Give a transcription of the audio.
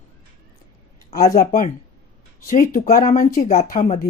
आज आपण श्री तुकारामांची गाथामधील.